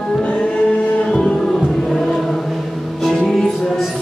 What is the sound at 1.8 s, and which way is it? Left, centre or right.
Chant, centre.